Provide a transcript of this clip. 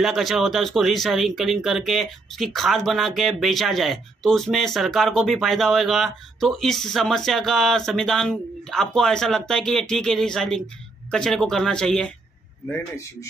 कचरा होता है उसको रिसाइकलिंग करके उसकी खाद बना के बेचा जाए तो उसमें सरकार को भी फायदा होएगा। तो इस समस्या का समाधान आपको ऐसा लगता है कि ये ठीक है, रिसाइकलिंग कचरे को करना चाहिए? नहीं।